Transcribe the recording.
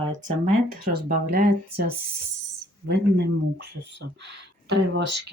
Мед розбавляється з винним уксусом. 3 ложки.